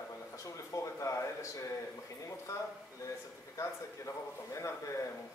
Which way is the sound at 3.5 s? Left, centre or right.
Left.